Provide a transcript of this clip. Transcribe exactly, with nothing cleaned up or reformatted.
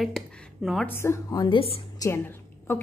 Notes on this channel. Okay.